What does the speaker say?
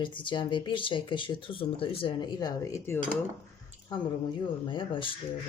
Eriteceğim ve bir çay kaşığı tuzumu da üzerine ilave ediyorum. Hamurumu yoğurmaya başlıyorum.